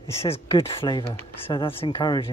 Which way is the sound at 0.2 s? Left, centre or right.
Centre.